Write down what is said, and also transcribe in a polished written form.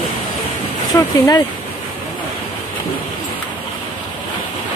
Throw nari.